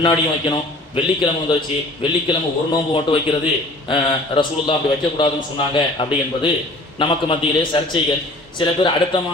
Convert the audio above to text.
முன்னாடியும் வைக்கணும். வெள்ளிக்கிழமை வந்துருச்சு, வெள்ளிக்கிழமை ஒரு நோன்பு மட்டும் வைக்கிறது ரசூலுல்லாஹ் அப்படி வைக்கக்கூடாதுன்னு சொன்னாங்க அப்படி என்பது நமக்கு மத்தியிலே சர்ச்சைகள். சில பேர் அடுத்த